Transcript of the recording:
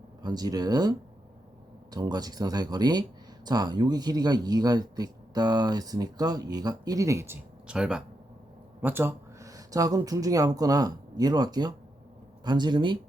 반지름, 점과 직선 사이 거리. 자, 여기 길이가 2가 됐다 했으니까 얘가 1이 되겠지. 절반. 맞죠? 자, 그럼 둘 중에 아무거나 얘로 할게요. 반지름이.